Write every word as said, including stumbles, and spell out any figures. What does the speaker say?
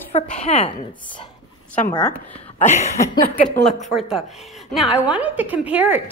For pens, somewhere. I'm not gonna look for it though. Now I wanted to compare it.